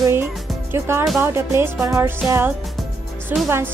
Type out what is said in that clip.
To carve out a place for herself, Sue Van.